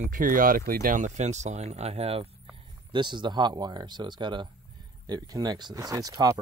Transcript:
And periodically down the fence line, I have, this is the Hotwire, so it's got a, it connects, it's copper.